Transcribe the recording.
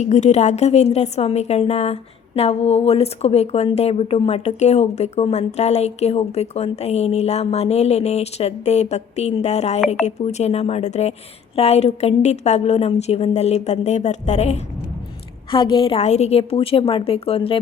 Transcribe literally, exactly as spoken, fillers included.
ಗುರು ರಾಘವೇಂದ್ರ ಸ್ವಾಮಿಗಳನ್ನ ನಾವು ಒಲಿಸ್ಕೋಬೇಕು ಅಂತ ಹೇಳ್ಬಿಟ್ಟು ಮಠಕ್ಕೆ ಹೋಗಬೇಕು, ಮಂತ್ರಾಲಯಕ್ಕೆ ಹೋಗಬೇಕು ಅಂತ ಏನಿಲ್ಲ. ಮನೇಲೇ ಶ್ರದ್ಧೆ ಭಕ್ತಿಯಿಂದ ರಾಯರಿಗೆ ಪೂಜೆನ ಮಾಡಿದ್ರೆ ರಾಯರು ಖಂಡಿತವಾಗ್ಲೂ ನಮ್ಮ ಜೀವನದಲ್ಲಿ ಬಂದೇ ಬರ್ತಾರೆ. ಹಾಗೆ ರಾಯರಿಗೆ ಪೂಜೆ ಮಾಡಬೇಕು ಅಂದರೆ.